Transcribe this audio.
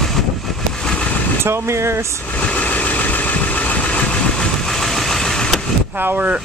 Tow mirrors. Power